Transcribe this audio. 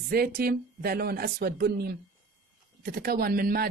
الزيتي ذا لون أسود بني، تتكون من مادة.